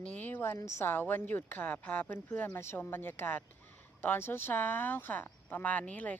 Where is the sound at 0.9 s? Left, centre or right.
Left.